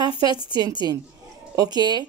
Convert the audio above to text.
Perfect tinting. Okay.